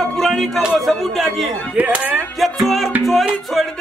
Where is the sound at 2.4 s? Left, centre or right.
Centre.